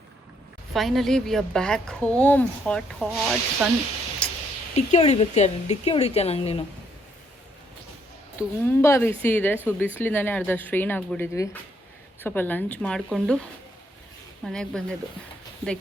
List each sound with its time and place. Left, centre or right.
0.7 s speech: centre
4.2 s a sound: centre
4.9 s speech: centre
8.4 s speech: centre
14.4 s speech: centre